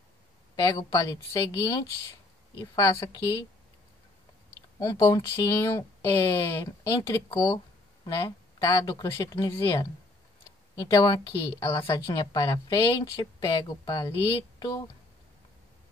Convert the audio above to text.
Pego o palito seguinte e faço aqui um pontinho em tricô, né, tá? Do crochê tunisiano. Então, aqui a laçadinha para frente, pego o palito.